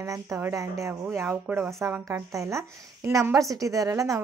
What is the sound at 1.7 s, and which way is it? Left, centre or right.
Speech, right.